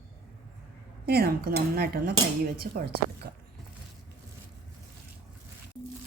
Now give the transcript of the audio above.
ഇനി നമുക്ക് നന്നായിട്ടൊന്ന് കൈ വെച്ച് കുഴച്ചെടുക്കാം.